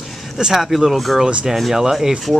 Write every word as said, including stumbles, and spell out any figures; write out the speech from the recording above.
This happy little girl is Daniela, a four.